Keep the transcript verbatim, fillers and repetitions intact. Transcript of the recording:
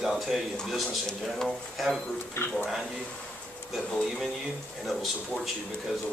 I'll tell you in business in general, have a group of people around you that believe in you and that will support you, because the